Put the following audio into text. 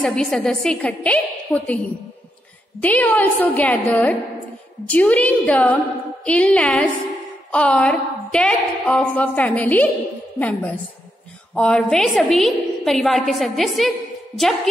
सभी सदस्य इकट्ठे होते हैं। They also gather during the illness or death of a family members. और वे सभी परिवार के सदस्य जब